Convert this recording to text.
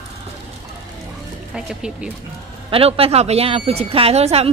ไฟกระพริบอยู่ ไปลูกไปเข้าไปยังเอาผู้จิบขายโทรศัพท์